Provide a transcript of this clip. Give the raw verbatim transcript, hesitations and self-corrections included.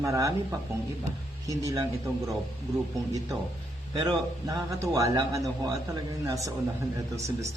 Marami pa pong iba. Hindi lang itong group, grupong ito. Pero nakakatuwa lang ano ho, at talagang nasa unahan ito si Mister